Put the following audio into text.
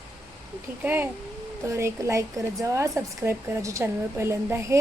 ठीक आहे, तर एक लाईक करत जावा, सबस्क्राईब करा जे चॅनलवर पहिल्यांदा आहे.